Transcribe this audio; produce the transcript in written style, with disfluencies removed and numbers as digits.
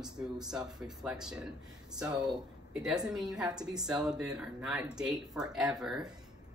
Through self-reflection. So it doesn't mean you have to be celibate or not date forever.